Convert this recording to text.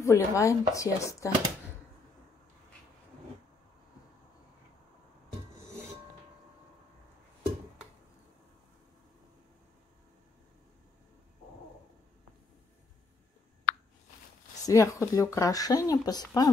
Выливаем тесто. Сверху для украшения посыпаем.